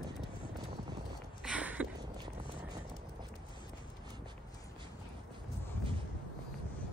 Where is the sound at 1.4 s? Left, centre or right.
Centre.